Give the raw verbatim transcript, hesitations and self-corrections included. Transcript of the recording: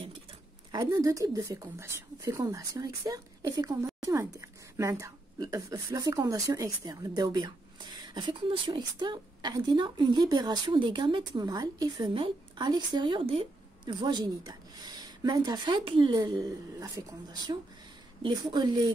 Titre. عندنا deux types de fécondation: fécondation externe et fécondation interne. معناتها في la fécondation externe نبداو بها. La fécondation externe, عندنا une libération des gamètes mâles et femelles à l'extérieur des voies génitales. معناتها في هاد la fécondation les, les.